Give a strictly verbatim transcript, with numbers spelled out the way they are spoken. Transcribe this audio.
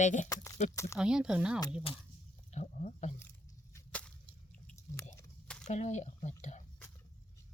ไปเด้ เอาเฮียนเพิ่งหน้าออกอยู่บ่ เอาออกอัน นี่เด้ไปลอยออกมาตัว